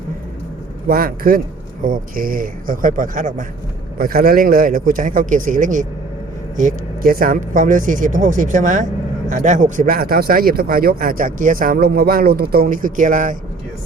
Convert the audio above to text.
ว่างขึ้น โอเค ค่อยๆปล่อยคลัตช์ออกมา ปล่อยคลัตช์แล้วเร่งเลย แล้วครูจะให้เข้าเกียร์4เร่งอีก อีก เกียร์3ความเร็ว 40ถึง60 ใช่ไหมได้ 60 แล้วเท้าซ้ายเหยียบเท้าขวายกจากเกียร์3ลงมาว่างลงตรงๆ นี่คือเกียร์อะไร เกียร์